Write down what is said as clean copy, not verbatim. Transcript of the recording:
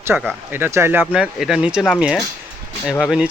চাকা, এটা চাইলে আপনার এটা নিচে নামিয়ে এভাবে নিচে।